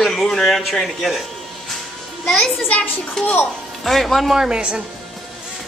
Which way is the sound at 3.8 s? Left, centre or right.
Centre.